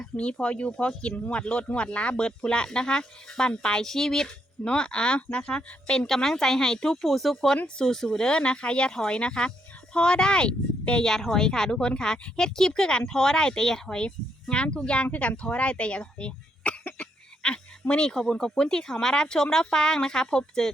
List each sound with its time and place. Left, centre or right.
0.0 s speech: left
11.1 s speech: centre
14.5 s speech: left